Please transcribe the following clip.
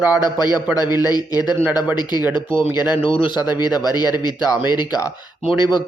போராட பயப்படவில்லை, எதிர் நடவடிக்கை எடுப்போம் என 100% வரி அறிவித்த அமெரிக்கா முடிவு.